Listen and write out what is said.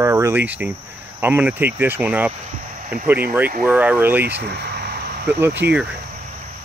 I released him. I'm going to take this one up and put him right where I released him. But look here.